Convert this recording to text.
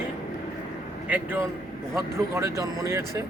একজন ভদ্র ঘরে জন্ম নিয়েছে।